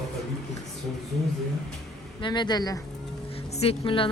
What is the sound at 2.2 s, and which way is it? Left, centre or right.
A woman's voice, centre.